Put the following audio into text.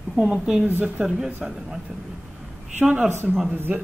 هو منطيني ال z تربيع زائد ال y تربيع. شلون ارسم هذا ال z؟